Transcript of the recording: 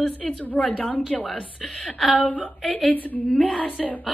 It's redonkulous. It's massive.